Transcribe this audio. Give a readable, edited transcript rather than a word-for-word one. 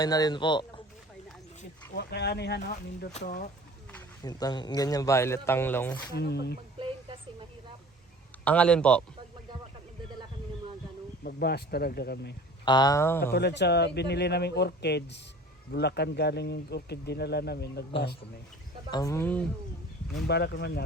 Na rin po. Wa kay anihan ho, nindot to. Yung ganyan violet tanglong. Mag-plane kasi mahirap. Ang alin po? Pag magawa kami, magdadala kami ng mga gano'n. Magbas talaga kami. Ah. Katulad sa binili naming orchids, Bulacan galing yung orchid dinala namin, nagbas kami. Yung balak naman niya,